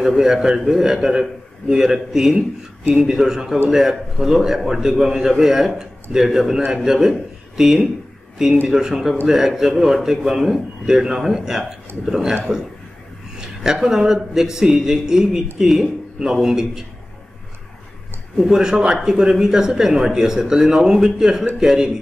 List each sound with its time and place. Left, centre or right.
0.0 s a man's voice: centre
13.4 s speech: centre
18.4 s speech: centre